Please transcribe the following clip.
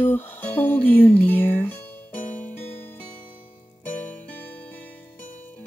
Hold you near.